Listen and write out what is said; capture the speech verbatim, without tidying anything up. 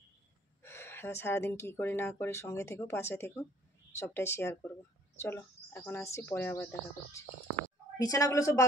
সারাদিন কী করি না করি সঙ্গে থেকো, পাশে থেকো, সবটাই শেয়ার করবো। চলো এখন আসছি, পরে আবার দেখা করছি। বিছানাগুলো সব।